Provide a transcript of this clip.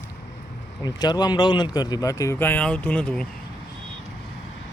આમ ચરવામાં રહું નથી કરતી, બાકી કાંઈ આવતું નહોતું.